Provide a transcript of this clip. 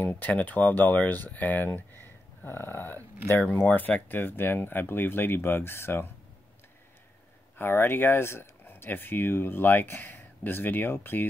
$10 to $12, and they're more effective than, I believe, ladybugs. So, alrighty guys, if you like this video, please